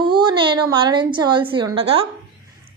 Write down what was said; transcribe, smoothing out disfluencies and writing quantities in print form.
నువ్వు నేను మరణించవలసి ఉండగా.